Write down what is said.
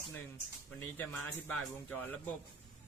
1วันนี้จะมาอธิบายวงจรระบบ